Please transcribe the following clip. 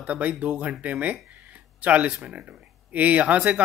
था भाई 2 घंटे में 40 मिनट में। ए यहाँ से।